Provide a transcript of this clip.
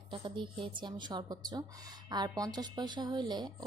টাকা দিয়ে খেয়েছি আমি সর্বোচ্চ। আর 50 পয়সা হইলে।